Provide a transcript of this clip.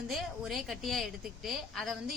வந்து ஒரே கட்டியா எடுத்துக்கிட்டு அதை வந்து